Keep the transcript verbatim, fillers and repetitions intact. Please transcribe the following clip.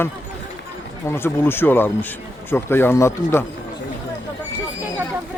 Ondan sonra buluşuyorlarmış. Çok da iyi anlattım da.